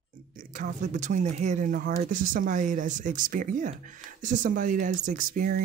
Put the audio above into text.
Conflict between the head and the heart. This is somebody that's experienced. Yeah, this is somebody that's experienced.